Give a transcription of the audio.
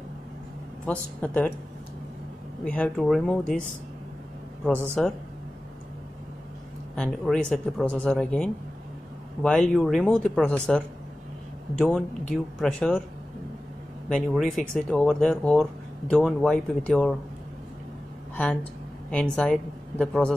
First method, we have to remove this processor and reset the processor again. While you remove the processor, don't give pressure when you refix it over there, or don't wipe with your hand inside the processor.